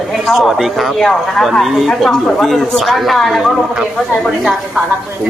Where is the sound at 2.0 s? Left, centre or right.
Centre.